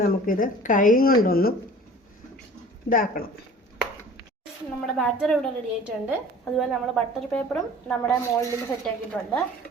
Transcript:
നമുക്കിത് കൈ കൊണ്ടൊന്ന് ഇതാക്കണം. നമ്മുടെ ബാറ്റർ ഇവിടെ റെഡി ആയിട്ടുണ്ട്. അതുപോലെ നമ്മൾ ബട്ടർ പേപ്പറും നമ്മുടെ മോൾഡിൽ സെറ്റാക്കിയിട്ടുണ്ട്.